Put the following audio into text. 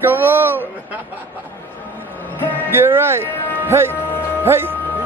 Come on. Get right. Hey, hey.